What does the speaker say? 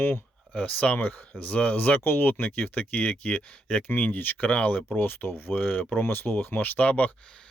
Самих заколотників, такі, як Міндіч, крали просто в промислових масштабах.